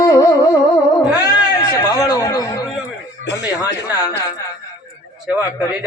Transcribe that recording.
એ સભાવાળો, અમે હાજના સેવા કરી.